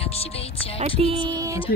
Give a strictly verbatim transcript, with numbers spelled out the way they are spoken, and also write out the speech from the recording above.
화이팅!